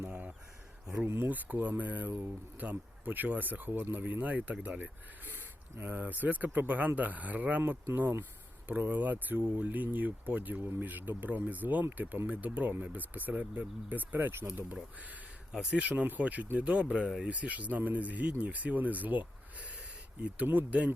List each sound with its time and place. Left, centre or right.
0.1 s a sound: right
1.0 s speech: right
1.3 s speech: right
8.8 s speech: right
15.7 s speech: right
17.2 s speech: right